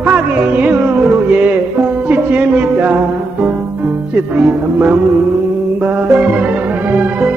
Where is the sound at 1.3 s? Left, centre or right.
Right.